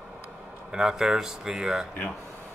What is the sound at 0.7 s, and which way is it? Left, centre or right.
A man's voice, centre.